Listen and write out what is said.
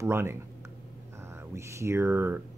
Running. We hear